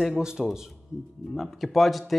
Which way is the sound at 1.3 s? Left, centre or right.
Centre.